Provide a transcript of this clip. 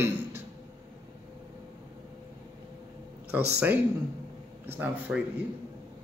Because Satan is not afraid of you.